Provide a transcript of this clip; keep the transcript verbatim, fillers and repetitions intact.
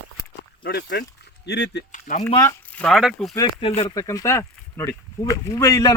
ನೋಡಿ ಫ್ರೆಂಡ್ಸ್, ಈ ರೀತಿ ನಮ್ಮ ಪ್ರಾಡಕ್ಟ್ ಉಪಯೋಗಿಸ್ತಿಲ್ದೇ ಇರತಕ್ಕಂಥ ನೋಡಿ, ಹೂವೇ ಹೂವೇ ಇಲ್ಲ.